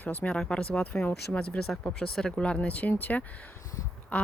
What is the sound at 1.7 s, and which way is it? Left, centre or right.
Speech, centre.